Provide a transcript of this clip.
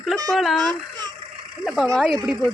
போகலாம். என்னப்பா வா எப்படி போகுது?